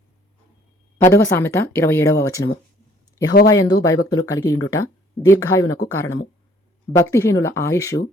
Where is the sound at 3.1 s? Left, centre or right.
Centre.